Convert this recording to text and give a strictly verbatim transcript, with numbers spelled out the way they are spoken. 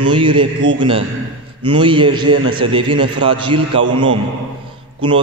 Nu-i repugnă, nu-i e jenă să devină fragil ca un om.